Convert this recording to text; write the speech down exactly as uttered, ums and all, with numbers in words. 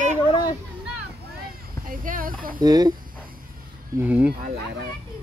Sí. Uh-huh.